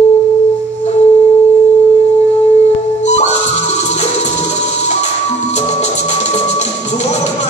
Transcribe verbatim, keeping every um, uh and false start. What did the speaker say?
To all of my